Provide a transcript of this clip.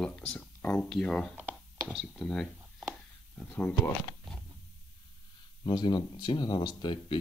Se aukeaa. Tai sitten näin. Tämä hankalaa. No siinä on taas teippiä.